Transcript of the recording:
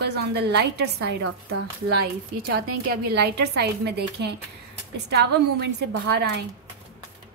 On the lighter side of the life. ये चाहते हैं कि अब ये लाइटर साइड में देखें, इस टावर मोमेंट से बाहर आएँ।